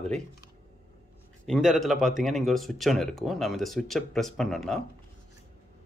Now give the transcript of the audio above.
மாதிரி இந்த இடத்துல பார்த்தீங்கன்னா இங்கே ஒரு சுவிட்ச் ஒன்று இருக்கும். நம்ம இந்த சுவிட்சை ப்ரெஸ் பண்ணோம்னா.